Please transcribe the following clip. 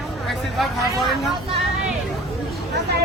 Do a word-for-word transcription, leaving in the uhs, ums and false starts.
Exit ครับพาฟอเรนครับ